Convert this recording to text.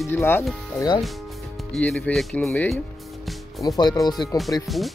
De lado, tá ligado? E ele veio aqui no meio. Como eu falei pra você, eu comprei full.